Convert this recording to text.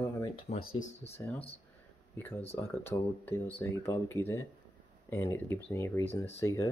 I went to my sister's house because I got told there was a barbecue there and it gives me a reason to see her.